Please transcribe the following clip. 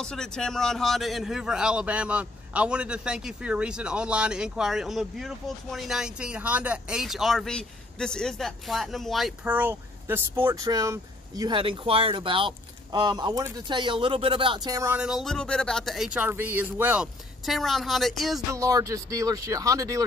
At Tameron Honda in Hoover, Alabama. I wanted to thank you for your recent online inquiry on the beautiful 2019 Honda HR-V. This is that platinum white pearl, the sport trim you had inquired about. I wanted to tell you a little bit about Tameron and a little bit about the HR-V as well. Tameron Honda is the largest Honda dealership.